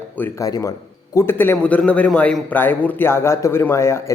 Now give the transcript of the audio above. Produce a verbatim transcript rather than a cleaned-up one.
ഒരു കാര്യമാണ്. കൂട്ടത്തിലെ മുതിർന്നവരുമായും പ്രായപൂർത്തിയാകാത്തവരുമായ.